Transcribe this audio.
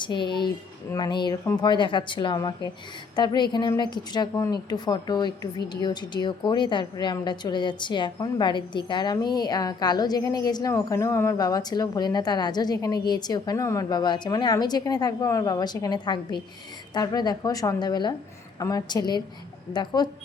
এই মানে এরকম ভয় দেখাচ্ছিলো আমাকে। তারপরে এখানে আমরা কিছুটাক্ষণ একটু ফটো, একটু ভিডিও টিডিও করে তারপরে আমরা চলে যাচ্ছি এখন বাড়ির দিকে। আর আমি কালও যেখানে গেছিলাম ওখানেও আমার বাবা ছিল ভোলেনাথ, আর আজও যেখানে গিয়েছি ওখানেও আমার বাবা আছে। মানে আমি যেখানে থাকবো আমার বাবা সেখানে থাকবেই। তারপরে দেখো সন্ধ্যাবেলা আমার ছেলের দেখো।